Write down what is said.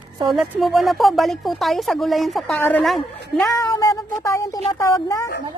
So let's move on na po. Balik po tayo sa gulayan sa paaralan. Now, meron po tayong tinatawag na.